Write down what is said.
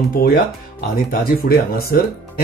पळोवया आनी ताजे फुडें हांगासर.